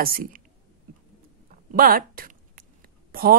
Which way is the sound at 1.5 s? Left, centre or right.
Right.